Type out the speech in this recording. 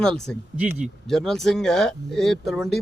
جرنیل سنگھ۔ جی جی۔ جرنیل سنگھ ہے ایہہ تلونڈی۔